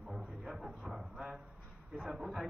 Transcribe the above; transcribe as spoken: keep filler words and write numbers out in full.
無奇嘅一埲牆咧？其實唔好睇。